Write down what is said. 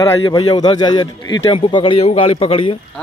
आइए भैया, उधर जाइए, ई टेम्पू पकड़िए, वो गाड़ी पकड़िए।